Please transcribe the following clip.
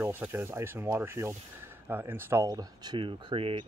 Such as ice and watershield installed to create